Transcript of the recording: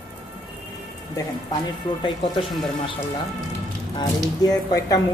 দেখেন পানির ফ্লোটাই কত সুন্দর মাশাআল্লাহ। আর এই দিয়ে কয়েকটা।